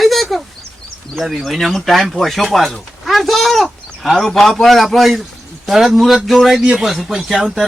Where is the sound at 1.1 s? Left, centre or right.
Centre.